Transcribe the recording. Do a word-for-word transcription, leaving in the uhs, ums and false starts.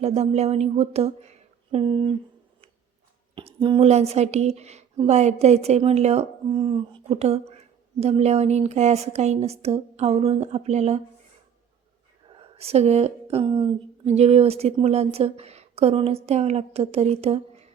दमल्यावानी होतं, पण मुलांसाठी बाहेर जायचं आहे म्हणल्यावर कुठं दमल्यावानी काय असं काही नसतं. आवरून आपल्याला सगळं म्हणजे व्यवस्थित मुलांचं करूनच द्यावं लागतं. तर इथं.